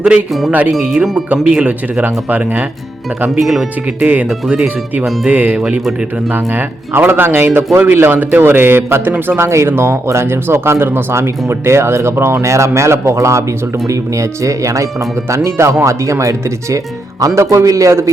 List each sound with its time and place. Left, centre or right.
0.0 s speech: centre
1.5 s speech: right
3.2 s speech: centre
4.0 s speech: right
4.3 s speech: centre
5.3 s a man's voice: right
9.4 s speech: right
15.4 s speech: right